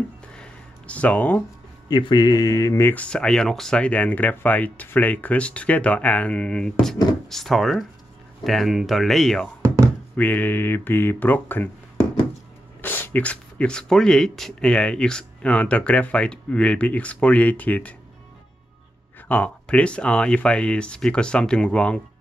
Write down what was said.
So if we mix iron oxide and graphite flakes together and stir, then the layer will be broken. Exfoliate, yeah, the graphite will be exfoliated. Please, if I speak something wrong,